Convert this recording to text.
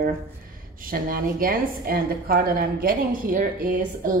Shenanigans, and the card that I'm getting here is